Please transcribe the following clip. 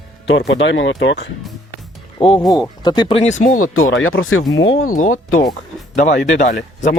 Тор, подай молоток. Ого, та ти приніс молот, Тора, я просив молоток. Давай, іди далі. За.